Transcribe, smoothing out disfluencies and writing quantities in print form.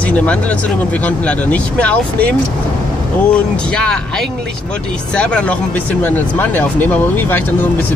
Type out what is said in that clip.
Eine Mandelentzündung und wir konnten leider nicht mehr aufnehmen. Und ja, eigentlich wollte ich selber dann noch ein bisschen Randalls Monday aufnehmen, aber irgendwie war ich dann so ein bisschen